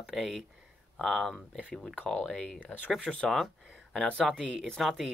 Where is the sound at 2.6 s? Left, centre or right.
Left.